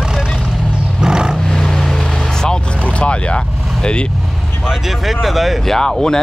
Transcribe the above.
Sound ist brutal, ja, Eddie? Bei dir fehlt der Dayı. Ja, ohne.